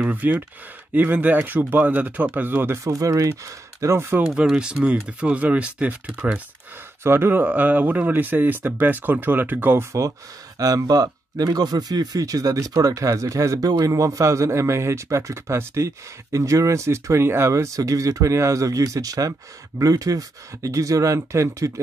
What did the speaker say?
Reviewed. Even the actual buttons at the top as well, they don't feel very smooth. They feel very stiff to press. So I wouldn't really say it's the best controller to go for. But let me go through a few features that this product has. It has a built-in 1000 mAh battery capacity. Endurance is 20 hours, so it gives you 20 hours of usage time. Bluetooth, it gives you around 10 to